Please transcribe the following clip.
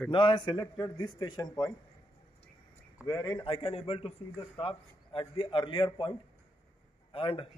Now I selected this station point wherein I can able to see the staff at the earlier point, and